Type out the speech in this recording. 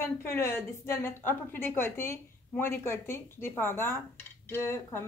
On peut décider de le mettre un peu plus décolleté, moins décolleté, tout dépendant de comment.